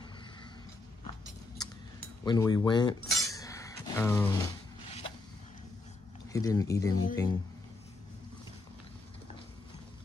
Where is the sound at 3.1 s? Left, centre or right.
Centre.